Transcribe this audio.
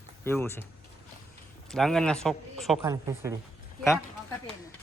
એવું છે ડાંગરના ચોખાની ખીચડી કા?